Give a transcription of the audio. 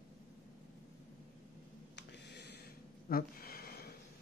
Hop.